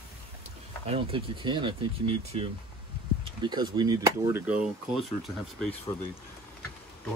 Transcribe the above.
I don't think you can. I think you need to, because we need the door to go closer to have space for the door.